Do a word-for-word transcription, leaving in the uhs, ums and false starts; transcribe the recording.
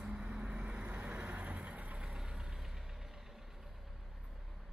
(no speech)